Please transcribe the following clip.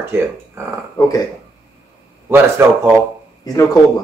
Too. Okay. Let us know, Paul. He's no cold one.